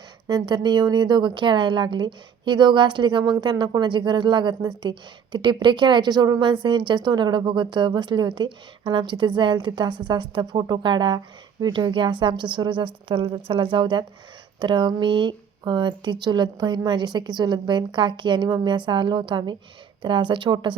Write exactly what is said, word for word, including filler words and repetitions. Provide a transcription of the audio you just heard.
नंतर येऊन ही दोघं खेळायला लागली. ही दोघं असली का मग त्यांना कोणाची गरज लागत नसते. ती टिपरे खेळायची सोडून माणसं ह्यांच्याच तोंडाकडे बघत बसली होती. आणि आमच्या तिथे जायला तिथं असंच असतं, फोटो काढा, व्हिडिओ घ्या, असं आमचं सुरूच असतं. तर चला जाऊ द्यात. तर मी, ती चुलत बहीण, माझी सखी चुलत बहीण, काकी आणि मम्मी असं आलो होतो आम्ही. तर असा छोटासा.